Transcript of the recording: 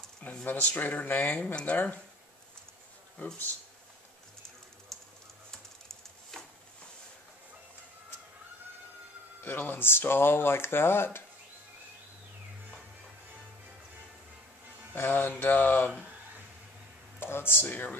An administrator name in there. Oops. It'll install like that. And let's see, here we